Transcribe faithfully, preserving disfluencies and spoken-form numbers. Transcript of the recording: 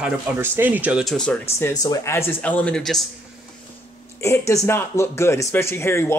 Kind of understand each other to a certain extent. So it adds this element of just, it does not look good, especially Harry walking.